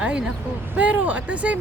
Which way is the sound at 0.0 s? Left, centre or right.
Right.